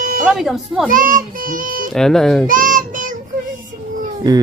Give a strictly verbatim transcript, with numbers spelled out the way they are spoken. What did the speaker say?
Ro mi dom small. Eh na.